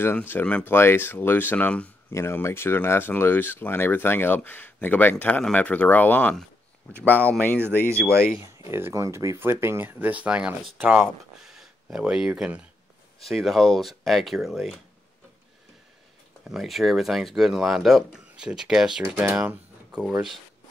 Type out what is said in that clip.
Set them in place, loosen them, you know, make sure they're nice and loose, line everything up, then go back and tighten them after they're all on. Which by all means, the easy way is going to be flipping this thing on its top. That way you can see the holes accurately and make sure everything's good and lined up. Set your casters down, of course.